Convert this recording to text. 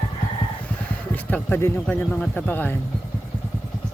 Stuck pa din yung kanyang mga tapakan.